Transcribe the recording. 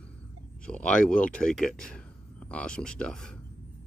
So I will take it. Awesome stuff.